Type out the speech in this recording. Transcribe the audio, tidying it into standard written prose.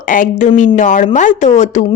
একদমই নর্মাল। তো তুমি।